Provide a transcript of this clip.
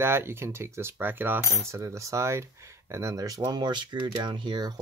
That you can take this bracket off and set it aside. And then there's one more screw down here.